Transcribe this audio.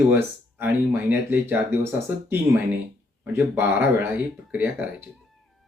दिवस आणि महिन्यातले 4 दिवस असं 3 महिने म्हणजे 12 वेळा ही प्रक्रिया करायची.